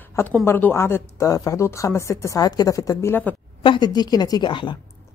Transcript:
هتكون برضو قعدت في حدود 5-6 ساعات كده في التتبيله، فهتديكي نتيجة أحلى.